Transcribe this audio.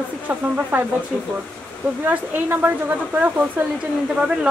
Shop number 5/34। তো viewers, এই নাম্বারে যোগাযোগ করে হোলসেল রিটেল নিতে পারবেন।